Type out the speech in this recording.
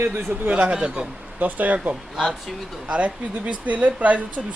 270 করে রাখা যাবে, 10 টাকা কম। লাভ সীমিত। আর এক পিস দু পিস নিলে প্রাইস হচ্ছে।